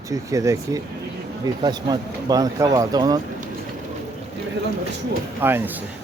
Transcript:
Türkiye'deki birkaç banka vardı. Onun aynısı.